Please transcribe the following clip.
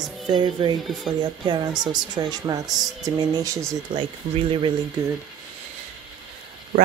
Very, very good for the appearance of stretch marks, diminishes it like really, really good.